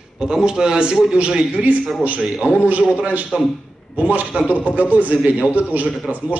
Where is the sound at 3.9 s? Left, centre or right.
Right.